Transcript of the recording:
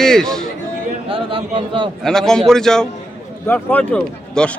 না, কম করে চাও। 10 কয়তো? 10।